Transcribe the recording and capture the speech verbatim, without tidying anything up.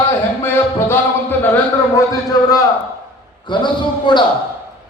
ಹೆಮ್ಮೆಯ ಪ್ರಧಾನಮಂತ್ರಿ ನರೇಂದ್ರ ಮೋದಿಜಿಯವರ ಕನಸು ಕೂಡ.